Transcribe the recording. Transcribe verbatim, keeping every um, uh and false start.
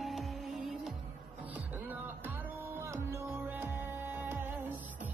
No, I don't want no rest.